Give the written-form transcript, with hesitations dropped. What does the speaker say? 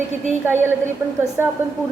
कितीही काही आलं तरी पण कसं आपण पूर्ण.